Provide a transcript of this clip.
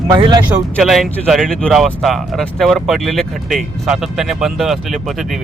महिला शौचालयांची झालेली दुरावस्था, रस्त्यावर पडलेले खड्डे, सातत्याने बंद असलेले पथदिवे.